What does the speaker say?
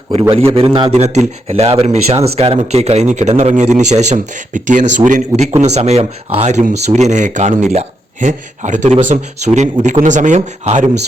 ഒരു വലിയ പെരുന്നാൾ ദിനത്തിൽ എല്ലാവരും ഇശാ നിസ്കാരമൊക്കെ കഴിഞ്ഞ് കിടന്നുറങ്ങിയതിന് ശേഷം പിറ്റേന്ന് സൂര്യൻ ഉദിക്കുന്ന സമയം ആരും സൂര്യനെ കാണുന്നില്ല. അടുത്ത ദിവസം സൂര്യൻ ഉദിക്കുന്ന സമയം ആരും